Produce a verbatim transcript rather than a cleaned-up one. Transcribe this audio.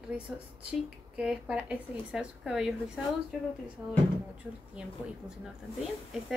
Rizos Chic, que es para estilizar sus cabellos rizados. Yo lo he utilizado durante mucho tiempo y funciona bastante bien. Este